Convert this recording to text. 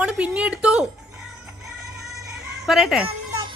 പിന്നെ എടുത്തു. പറയട്ടെ.